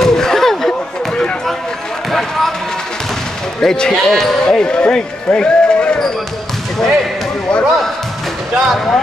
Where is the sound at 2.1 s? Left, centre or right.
Centre.